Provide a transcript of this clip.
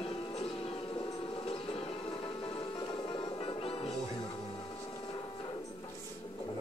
お、変なところに。